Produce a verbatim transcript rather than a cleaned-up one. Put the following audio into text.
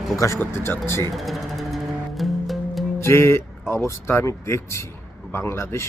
প্রকাশ করতে চাচ্ছি। যে অবস্থা আমি দেখছি বাংলাদেশ।